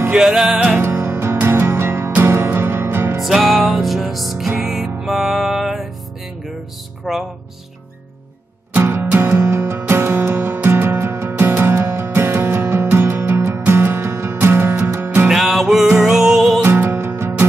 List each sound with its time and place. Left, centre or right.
0.1 s music: centre
0.7 s music: right
3.2 s music: centre
7.1 s music: centre
8.7 s music: right
15.2 s music: centre
16.6 s music: right